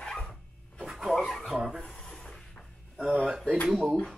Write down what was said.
Across the carpet. They do move.